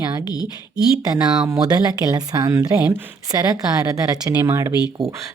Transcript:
ಆಗಿ ಈತನ ಮೊದಲ ಕೆಲಸ ಅಂದರೆ ಸರಕಾರದ ರಚನೆ ಮಾಡಬೇಕು.